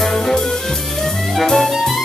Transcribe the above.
(no speech)